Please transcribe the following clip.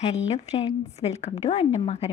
Hello friends, welcome to Annamagaram.